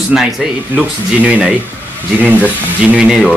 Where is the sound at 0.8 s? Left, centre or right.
Centre.